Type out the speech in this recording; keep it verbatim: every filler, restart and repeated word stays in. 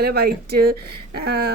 White.